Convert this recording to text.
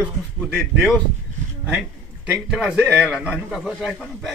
Com os poderes de Deus, a gente tem que trazer ela. Nós nunca fomos atrás para não pegar.